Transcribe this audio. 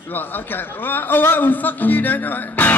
Right, okay, all right, well, fuck you then, all right.